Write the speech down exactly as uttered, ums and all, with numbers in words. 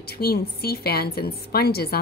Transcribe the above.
Between sea fans and sponges on.